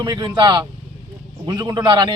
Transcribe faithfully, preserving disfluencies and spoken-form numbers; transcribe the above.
మీకు ఇంత గుంజుకుంటున్నారని.